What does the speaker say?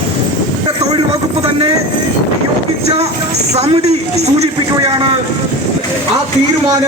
തൊഴിൽ വകുപ്പ് തന്നെ നിയോഗിച്ച സമിതി സൂചിപ്പിക്കുകയാണ് ആ തീരുമാനം.